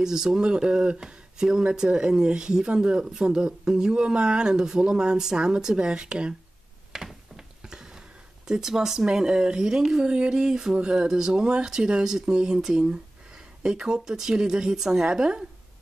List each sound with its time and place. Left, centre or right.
0.0 s speech: centre
6.9 s a sound: centre
8.5 s speech: centre